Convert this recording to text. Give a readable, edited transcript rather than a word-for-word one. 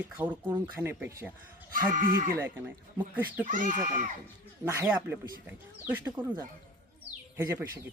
खावर करून खाण्यापेक्षा हा देह दिलाय का नाही, मग कष्ट करून जगा ना तुम्ही. नाही आपल्यापाशी काही, कष्ट करून जगा. ह्याच्यापेक्षा किती.